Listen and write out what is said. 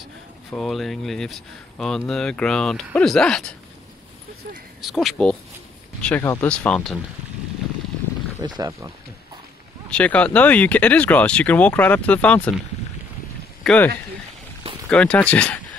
Falling leaves on the ground. What is that? Squash ball. Check out this fountain. Where's Sablon? Check out. No, you can, it is grass. You can walk right up to the fountain. Go. Go and touch it.